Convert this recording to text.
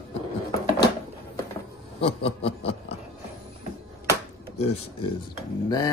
This is nasty.